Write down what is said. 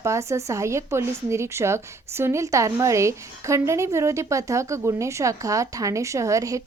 तपास सहाय्यक पोलीस निरीक्षक सुनील तारमळे, खंडणी विरोधी पथक, गुन्हे शाखा, ठाणे शहर हे.